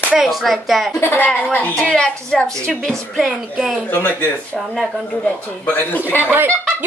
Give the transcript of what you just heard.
Face like that. But I didn't want to do that because I was too busy playing the game. So I'm like this. So I'm not going to do that to you. But I didn't stick my But